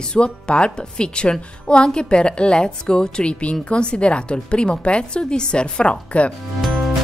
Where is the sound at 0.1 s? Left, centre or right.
Left.